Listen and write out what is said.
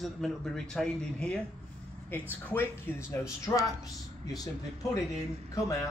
At the minute will be retained in here. It's quick, there's no straps, you simply put it in, come out.